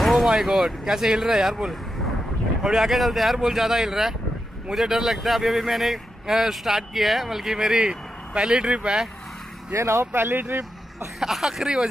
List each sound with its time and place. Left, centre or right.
0.0 s speech: centre
9.8 s speech: right
11.1 s speech: centre